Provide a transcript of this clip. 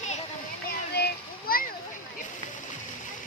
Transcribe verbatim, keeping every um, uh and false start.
હવે હું બોલું.